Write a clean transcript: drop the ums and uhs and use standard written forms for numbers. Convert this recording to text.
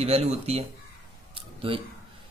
Value होती है। तो।